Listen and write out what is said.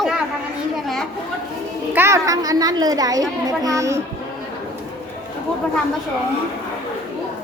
เก้าทางอันนี้ใช่ไหม เก้าทางอันนั้นเลยได พระธรรม พระพุทธ พระธรรม พระสงฆ์